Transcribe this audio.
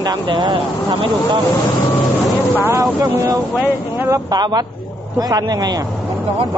ดำแต่ทำให้ถูกต้อง อันนี้ป๋าเอาเครื่องมือไว้อย่างนั้นแล้วป๋าวัดทุกคันยังไงอ่ะ มันร้อน